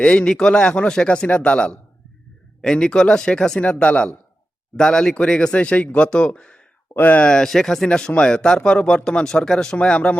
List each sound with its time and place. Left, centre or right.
0.0 s speech: left
3.6 s speech: left
6.9 s speech: left
7.2 s speech: centre